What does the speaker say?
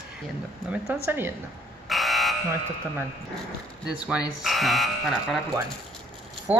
No me están saliendo. No, esto está mal. This one is, no, para, one. Four.